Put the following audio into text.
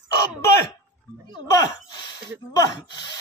Bah, bah, bah.